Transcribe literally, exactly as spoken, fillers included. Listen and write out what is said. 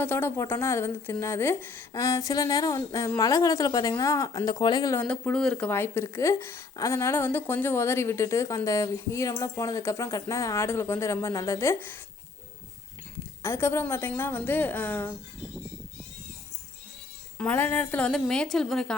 போட்டோன்னா அது வந்து தின்னாது. சில நேரம் வந்து மழை காலத்தில் பார்த்திங்கன்னா அந்த கொலைகளில் வந்து புழு இருக்க வாய்ப்பு இருக்குது. அதனால் வந்து கொஞ்சம் உதறி விட்டுட்டு அந்த ஈரம்லாம் போனதுக்கப்புறம் கட்டினா ஆடுகளுக்கு வந்து ரொம்ப நல்லது. அதுக்கப்புறம் பார்த்திங்கன்னா வந்து மழை நேரத்தில் வந்து மேய்ச்சல் முறைக்கு.